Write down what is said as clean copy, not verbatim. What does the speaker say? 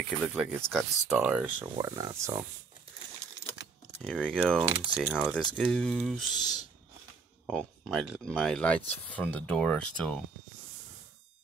Make it look like it's got stars or whatnot. So here we go. See how this goes. Oh, my lights from the door are still.